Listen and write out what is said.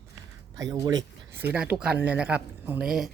ไทยโอลิกซื้อได้ทุกคันเลยนะครับ ตรงนี้